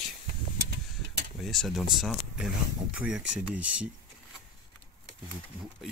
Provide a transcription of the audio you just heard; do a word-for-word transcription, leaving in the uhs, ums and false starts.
Vous voyez, ça donne ça. Et là, on peut y accéder ici. Vous, vous,